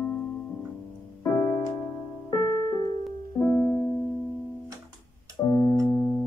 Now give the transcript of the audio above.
(no speech)